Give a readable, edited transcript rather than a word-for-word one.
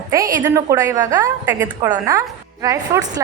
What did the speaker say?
ಇದನ್ನು ಕೂಡ ಇವಾಗ ತೆಗೆದುಕೊಳ್ಳೋಣ. Dry fruits.